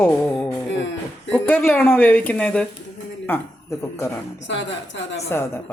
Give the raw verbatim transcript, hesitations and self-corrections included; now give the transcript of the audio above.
ഓ ഓ, ഓ. കുക്കറിലാണോ വേവിക്കുന്നത്? ആ, ഇത് കുക്കറാണ്. സാധാ സാധാ. സാധാ.